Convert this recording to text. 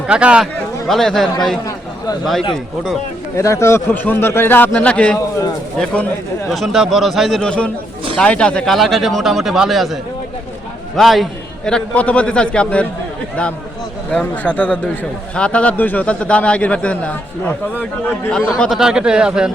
কাকা ভালো আছেন ভাই? ভাই কই? এটা তো খুব সুন্দর করে, এটা আপনার নাকি? দেখুন রসুনটা বড় সাইজের রসুন, টাইট আছে, কালার কাটে মোটামুটি ভালোই আছে। ভাই এটা কত বলতে আজকে আপনার দাম? দাম 7200। 7200, তাহলে তো দামে আগে পারতেছেন না। আপনি কত টার্গেটে আছেন?